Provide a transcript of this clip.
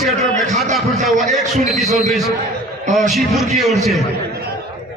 में खाता खुलता हुआ 1-0 की सर्विस शिवपुर की ओर से।